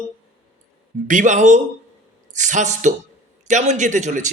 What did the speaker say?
বিবাহ, স্বাস্থ্য কেমন যেতে চলেছে?